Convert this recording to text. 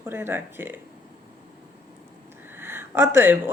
করে রাখে। অতএব।